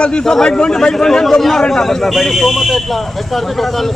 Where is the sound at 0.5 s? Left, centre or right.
Left.